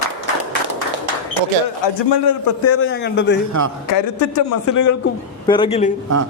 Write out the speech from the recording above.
Okay. അജ്മലിന്റെ ഒരു പ്രത്യേകത ഞാൻ കണ്ടത്, കരുത്തുറ്റ മസിലുകൾക്കും പിറകില്.